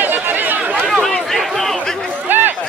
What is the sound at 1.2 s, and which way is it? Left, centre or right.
Chatter, centre.